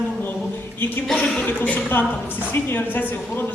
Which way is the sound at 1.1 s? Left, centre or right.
Centre.